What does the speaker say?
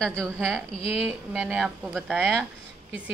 जो है ये मैंने आपको बताया कि।